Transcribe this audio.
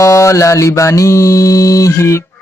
লিবানিহি।